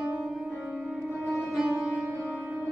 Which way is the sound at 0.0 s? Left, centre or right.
Centre.